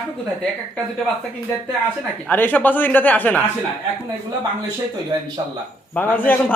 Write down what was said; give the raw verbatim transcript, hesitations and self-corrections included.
কোথায় থেকে? এক একটা দুটো বাচ্চা কিনতে আসে নাকি? আর এইসব বাচ্চা ইন্ডিয়াতে আসে না। আসে না। এখন এগুলো বাংলাদেশেই তৈরি হয় ইনশাল্লাহ। বাংলাদেশে এখন।